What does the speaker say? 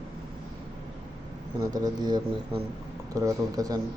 এনাদের দিয়ে আপনি এখন কত টাকা তুলতে চান।